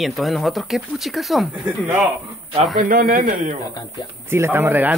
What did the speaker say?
Y entonces nosotros, ¿qué puchicas somos? No, ah, pues no, nene, digo. Sí, la estamos regando.